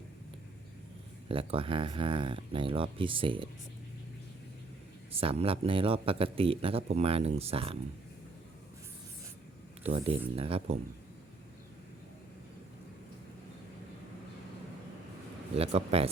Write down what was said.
และก็ 55 ในรอบพิเศษ สำหรับในรอบปกตินะครับผมมา 13 ตัวเด่นนะครับผม แล้วก็